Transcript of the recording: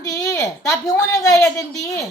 나 병원에 가야 된디.